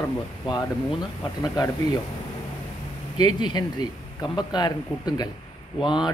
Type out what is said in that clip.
Ward 3, Pattanakkad PO. KG Henry Kambakkaran Kuttunkal, ward.